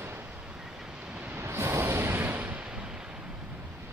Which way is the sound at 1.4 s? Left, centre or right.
Right.